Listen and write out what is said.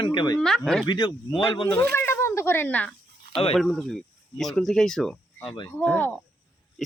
কে ভাই? মাফ video mobile বন্ধ কর। মোবাইলটা বন্ধ করেন না। হ্যাঁ ভাই। মোবাইল বন্ধ করি। স্কুল থেকে আইছো? হ্যাঁ ভাই। হ।